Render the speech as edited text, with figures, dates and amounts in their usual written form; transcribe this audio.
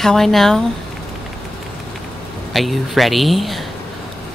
How I know? Are you ready?